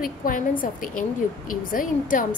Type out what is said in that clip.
Requirements of the end user in terms.